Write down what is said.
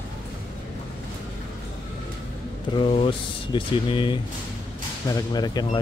Terus di sini merek-merek yang lain.